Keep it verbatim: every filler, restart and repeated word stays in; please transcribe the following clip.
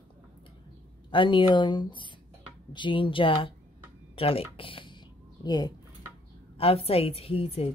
Onions, ginger, garlic. Yeah. After it's heated.